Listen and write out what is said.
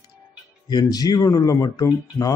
என் ஜீவனுள்ள மட்டும் நான்.